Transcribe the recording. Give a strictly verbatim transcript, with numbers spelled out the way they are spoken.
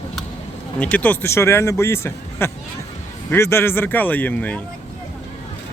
Нікітос, ти що, реально боїшся? Дивись, навіть зеркало є в неї.